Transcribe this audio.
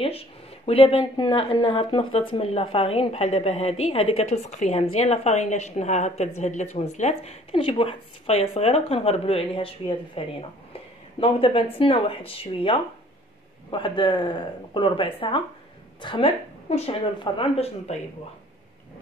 ولا بانت لنا انها تنفضت من la farine بحال دابا هذه كتلصق فيها مزيان la farine. الا شفناها هكا تزهدلات ونزلات، كنجيب واحد الصفايه صغيرة وكنغربلو عليها شوية د الفرينة. Donc دابا نتسنى واحد شوية، واحد نقولوا ربع ساعة تخمر، ونشعلوا الفران باش نطيبوها.